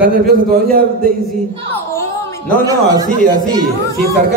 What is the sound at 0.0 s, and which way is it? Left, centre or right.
Speech, right.